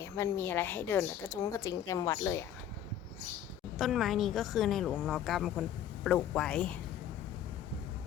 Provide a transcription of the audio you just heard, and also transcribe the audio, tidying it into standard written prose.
มันมีอะไรให้เดินกระจุงกระจิงเต็มวัดเลยอะ ต้นไม้นี้ก็คือในหลวงร.9เป็นคนปลูกไว้